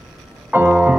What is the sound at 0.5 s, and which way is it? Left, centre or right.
Music, centre.